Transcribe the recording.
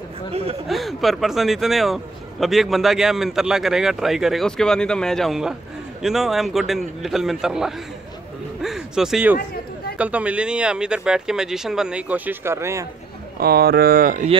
पर पर्सन इतने हो। अभी एक बंदा गया मिंतरला करेगा, ट्राई करेगा, उसके बाद नहीं तो मैं जाऊंगा। You know I am good in little मिंतरला। So see you. कल तो मिली नहीं है, हम इधर बैठ के मैजिशियन बनने की कोशिश कर रहे हैं। और ये।